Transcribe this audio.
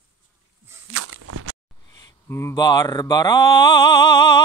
Barbara.